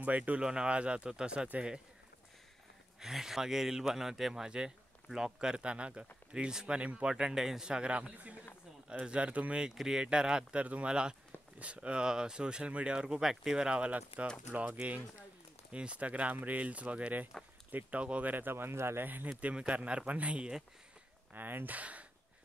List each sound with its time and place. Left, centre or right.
0.0 s speech: right
0.4 s speech: centre
3.0 s speech: centre; by 9.6 s right
9.6 s speech: centre; by 19.0 s right
19.4 s speech: centre
21.3 s speech: right